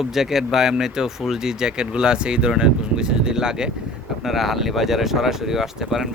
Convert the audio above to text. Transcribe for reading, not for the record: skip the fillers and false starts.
Jacket বা এমনিতেও ফুল যে জ্যাকেটগুলো আছে, এই ধরনের কোনো কিছু যদি লাগে আপনারা হালনি বাজারে সরাসরি আসতে পারেন।